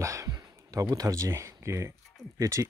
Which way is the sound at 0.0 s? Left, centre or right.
Right.